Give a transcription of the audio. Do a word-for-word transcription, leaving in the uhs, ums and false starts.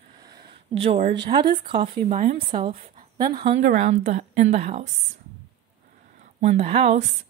George had his coffee by himself, then hung around the, in the house. When the house,